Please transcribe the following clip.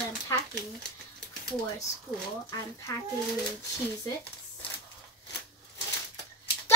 I'm packing for school. I'm packing Cheez-Its.